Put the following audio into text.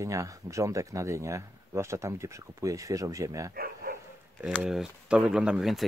Grządek na dynię, zwłaszcza tam, gdzie przekopuję świeżą ziemię. To wygląda mniej więcej.